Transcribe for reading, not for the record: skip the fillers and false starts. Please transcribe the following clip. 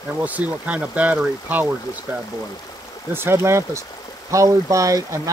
And we'll see what kind of battery powers this bad boy. This headlamp is powered by a